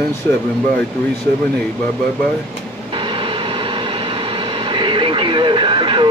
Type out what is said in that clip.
7 by 378. Bye bye bye. Thank you that time, so.